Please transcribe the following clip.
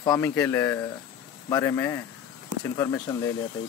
Farming के बारे में कुछ इन्फॉर्मेशन ले लेते हैं।